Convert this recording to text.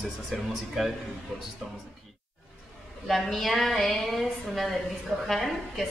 Es hacer música y por eso estamos aquí. La mía es una del disco Han, que